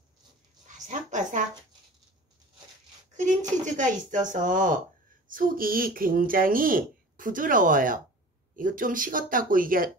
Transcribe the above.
바삭바삭. 크림치즈가 있어서 속이 굉장히 부드러워요. 이거 좀 식었다고 이게.